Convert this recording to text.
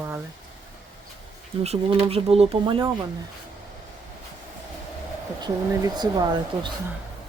Ну, щоб воно вже було помальоване. Так що вони відсували то все.